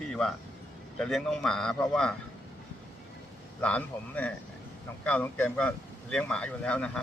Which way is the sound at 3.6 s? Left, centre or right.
Centre.